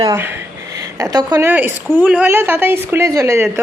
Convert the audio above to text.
এতক্ষণে স্কুল হলে তাতাই স্কুলে চলে যেত।